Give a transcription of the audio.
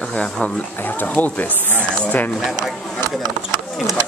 Okay, I have to hold this. Stand. I'm gonna.